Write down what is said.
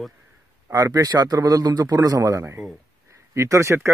RPS 76 बद्दल तुमचं पूर्ण समाधान आहे? हो. इतर शेतकऱ्या.